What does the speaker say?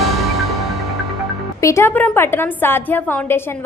పిఠాపురం పట్టణం సాధ్య ఫౌండేషన్.